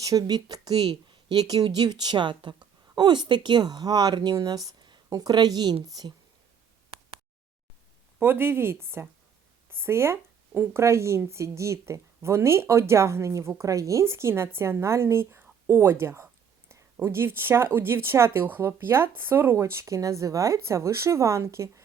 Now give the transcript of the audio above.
Чобітки, які у дівчаток. Ось такі гарні у нас українці. Подивіться, це українці, діти. Вони одягнені в український національний одяг. У дівчат і у хлоп'ят сорочки називаються вишиванки.